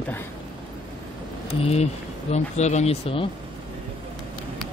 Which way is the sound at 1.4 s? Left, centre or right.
Left.